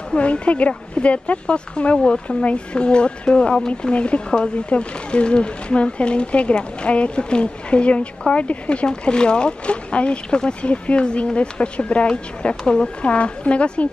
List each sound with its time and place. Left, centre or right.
0.1 s a woman's voice: left
3.9 s a woman's voice: left